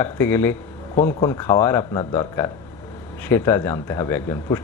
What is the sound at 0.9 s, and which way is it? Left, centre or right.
Speech, left.